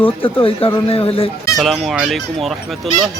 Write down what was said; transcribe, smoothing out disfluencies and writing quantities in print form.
হচ্ছে তো এই কারণে হলে। আসসালামু আলাইকুম রহমতুল্লাহ।